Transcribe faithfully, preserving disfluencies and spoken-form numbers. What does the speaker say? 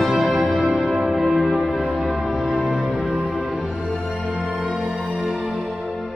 (no speech)